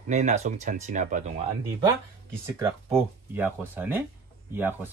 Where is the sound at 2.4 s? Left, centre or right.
Centre.